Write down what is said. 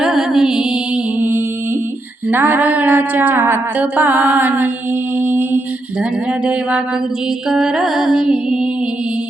करणी, नारळाच्या आत पाणी, धन्य देवा तुझी करणी.